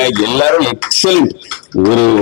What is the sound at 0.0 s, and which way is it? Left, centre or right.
Speech, left.